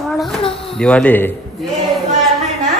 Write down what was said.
Diwali.